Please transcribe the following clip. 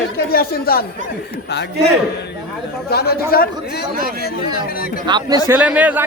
দিয়ে আসেন, যান। যান, ওদিকে যান। আপনি ছেলে মেয়ে।